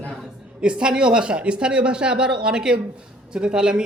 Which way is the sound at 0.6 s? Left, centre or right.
Centre.